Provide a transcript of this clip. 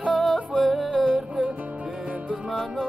Fuerte en tus manos.